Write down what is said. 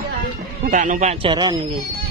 Tak numpak jaran iki.